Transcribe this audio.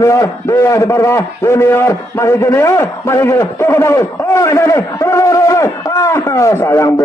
Junior, dua Sebarta, Junior, masih Junior, masih Junior, cukup bagus. Oh, ini, ah, sayang.